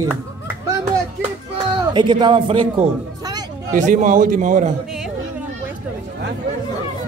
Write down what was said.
¡Vamos, equipo! Es que estaba fresco. Hicimos a última hora.